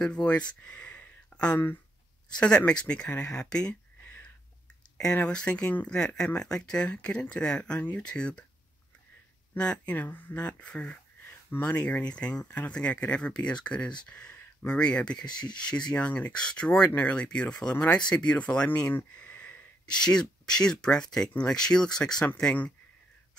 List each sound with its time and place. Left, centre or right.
0.0 s speech: centre
4.9 s speech: centre
9.6 s speech: centre
14.0 s a sound: centre
14.8 s speech: centre